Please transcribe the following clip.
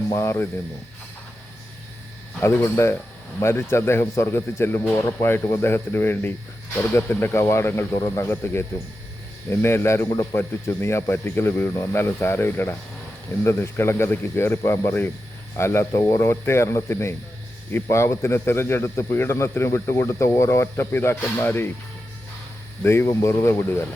മാറി നിന്നു. അതുകൊണ്ട് മരിച്ച അദ്ദേഹം സ്വർഗത്തിൽ ചെല്ലുമ്പോൾ ഉറപ്പായിട്ടും അദ്ദേഹത്തിന് വേണ്ടി സ്വർഗത്തിന്റെ കവാടങ്ങൾ തുറന്നകത്ത് കയറ്റും. നിന്നെ എല്ലാവരും കൂടെ പറ്റിച്ചു, നീ ആ പറ്റിക്കൽ വീണു, എന്നാലും സാരമില്ലടാ, നിന്റെ നിഷ്കളങ്കതയ്ക്ക് കയറിപ്പോകാൻ പറയും. അല്ലാത്ത ഓരോറ്റ എണ്ണത്തിനെയും ഈ പാവത്തിനെ തിരഞ്ഞെടുത്ത് പീഡനത്തിന് വിട്ടുകൊടുത്ത ഓരോറ്റ പിതാക്കന്മാരെയും ദൈവം വെറുതെ വിടുകയല്ല.